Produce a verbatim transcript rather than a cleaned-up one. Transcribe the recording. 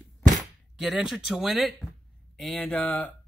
Get entered to win it, and uh,